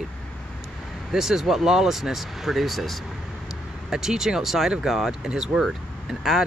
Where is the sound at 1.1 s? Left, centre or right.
Centre.